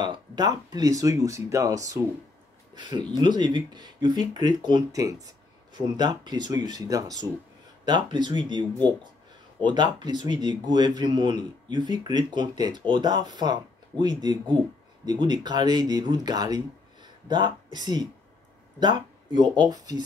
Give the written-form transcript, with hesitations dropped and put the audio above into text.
That place wey you sit down so, you know say you fit create content from that place wey you sit down so, that place wey you dey work, or that place wey you dey go every morning, you fit create content, or that farm wey you dey go, dey go dey carry, dey root garri. That, see, that your office.